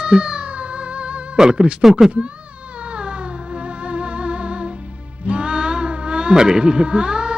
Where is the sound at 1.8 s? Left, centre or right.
Centre.